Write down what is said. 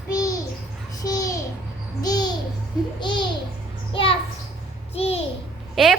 B C D E F G. F.